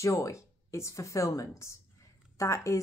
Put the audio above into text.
Joy, it's fulfillment. That is